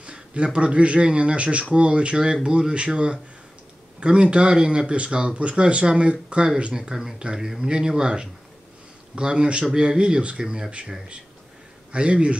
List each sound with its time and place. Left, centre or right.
0.0 s speech: right
6.7 s speech: centre
7.6 s speech: centre
11.9 s speech: right